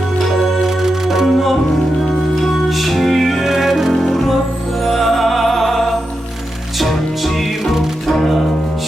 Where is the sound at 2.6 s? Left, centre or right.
Centre.